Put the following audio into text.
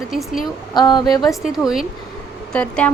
ती स्लीव व्यवस्थित होईल. तर त्या.